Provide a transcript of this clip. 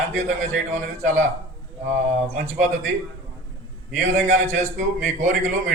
శాంతియుతంగా చేయడం అనేది చాలా మంచి పద్ధతి. ఈ విధంగానే చేస్తూ మీ కోరికలు మీ